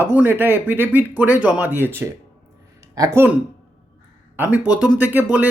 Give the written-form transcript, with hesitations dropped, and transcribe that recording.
ভাবুন, এটা এফিডেভিট করে জমা দিয়েছে। এখন আমি প্রথম থেকে বলে